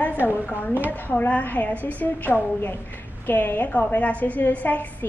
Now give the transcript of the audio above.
就會講呢一套啦，係有少少造型嘅一個比較少少 sexy。